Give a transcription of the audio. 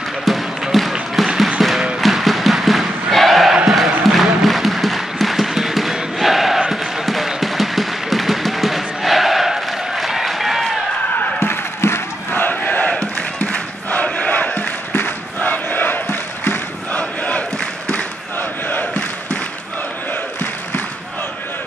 Ja tam cały czas myślę, że oczywiście nie.